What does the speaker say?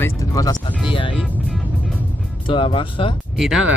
¿Veis? Tenemos la sandía ahí, toda baja. Y nada,